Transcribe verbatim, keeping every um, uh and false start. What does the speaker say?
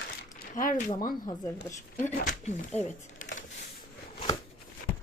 Her zaman hazırdır. Evet.